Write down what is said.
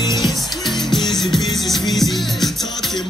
Easy peasy squeezy. Talking.